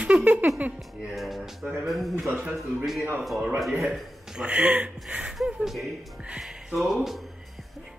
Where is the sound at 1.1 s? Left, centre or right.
Centre.